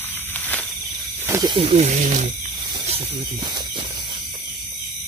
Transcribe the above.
Ui, ui, ui.